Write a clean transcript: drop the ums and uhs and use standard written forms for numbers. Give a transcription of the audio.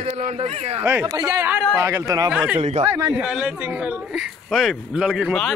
भैया यार पागल तना भोसड़ी का। ओए लड़की को मत।